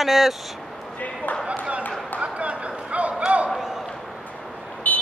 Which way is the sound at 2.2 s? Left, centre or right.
Right.